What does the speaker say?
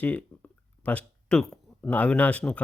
First అవినాష్ను.